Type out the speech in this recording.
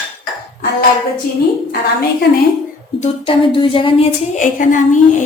আর লাগবে চিনি। আর আমি এখানে দুধটা আমি দুই জায়গা নিয়েছি। এখানে আমি